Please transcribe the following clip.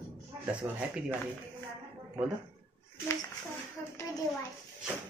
दर्शकों हैप्पी दिवाली बोल दो। हैप्पी दिवाली।